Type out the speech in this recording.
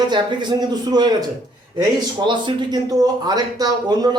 Application কিন্তু শুরু হয়ে গেছে। এই স্কলারশিপটি কিন্তু আরেকটা অন্য।